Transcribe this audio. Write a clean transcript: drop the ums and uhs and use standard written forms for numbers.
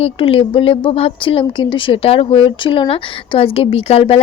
একটু লেববো লেববো ভাবছিলাম, কিন্তু সেটা আর হয়ে উঠছিল না। তো আজকে বিকালবেলা।